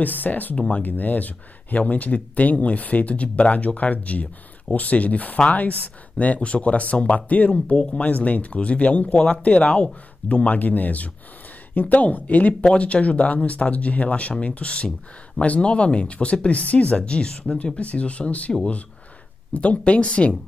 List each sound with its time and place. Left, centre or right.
0.0 s speech: left
19.5 s speech: left